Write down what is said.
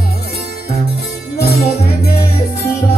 No lo dejes tirar.